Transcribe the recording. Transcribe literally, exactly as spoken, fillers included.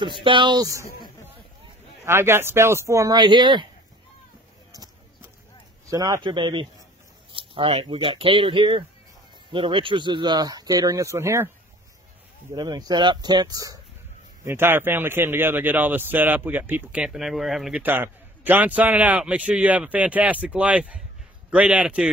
Some spells. I've got spells for 'em right here. Sinatra, baby. All right, we got catered here. Little Richards is uh, catering this one here. We get everything set up, tents. The entire family came together to get all this set up. We got people camping everywhere, having a good time. John signing out. Make sure you have a fantastic life. Great attitude.